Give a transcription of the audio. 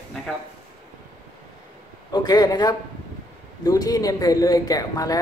นะครับ โอเคนะครับ ดูที่ nameplate เลยแกะออกมาแล้ว